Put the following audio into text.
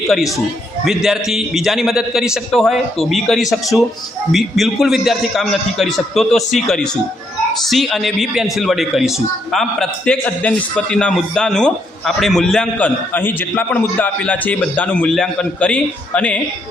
કરીશું. વિદ્યાર્થી બીજાની મદદ કરી શકતો હોય તો બી કરી શકશું. બિલકુલ વિદ્યાર્થી કામ નથી કરી શકતો તો સી કરીશું. સી અને બી પેન્સિલ વડે કરીશું. આમ પ્રત્યેક અધ્યયન નિષ્પત્તિના મુદ્દાનું આપણે મૂલ્યાંકન, અહીં જેટલા પણ મુદ્દા આપેલા છે એ બધાનું મૂલ્યાંકન કરી અને.